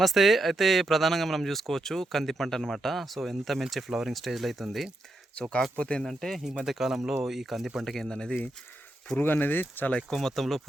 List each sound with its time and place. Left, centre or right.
0.0 s speech: centre
5.4 s speech: centre
6.0 s speech: centre
6.7 s speech: centre
9.1 s speech: left
10.1 s speech: centre